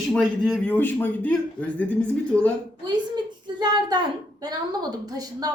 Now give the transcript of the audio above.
Hoşuma gidiyor, bir hoşuma gidiyor. Özledim İzmit'i ulan. Bu İzmitlilerden ben anlamadım, taşından.